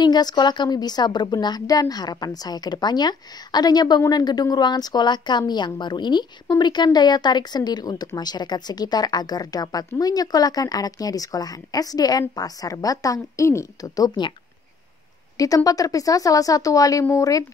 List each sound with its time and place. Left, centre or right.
0.0 s a woman's voice: left
15.3 s a woman's voice: left